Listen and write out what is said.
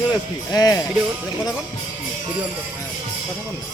হ্যাঁ, কথা কোন, কথা কোন।